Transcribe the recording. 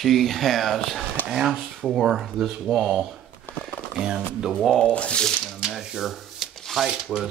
She has asked for this wall, and the wall is going to measure, height was